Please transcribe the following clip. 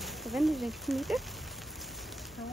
Tá vendo, gente? Comida.